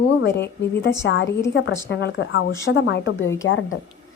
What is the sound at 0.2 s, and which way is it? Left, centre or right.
A woman's voice, left.